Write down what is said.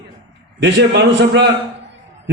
দেশের মানুষ আমরা।